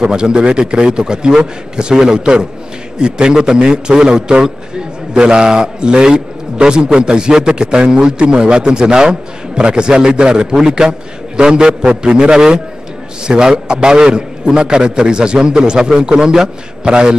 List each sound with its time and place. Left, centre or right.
0.0 s a man's voice: right